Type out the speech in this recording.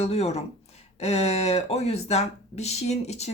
Bayılıyorum. O yüzden bir şeyin için.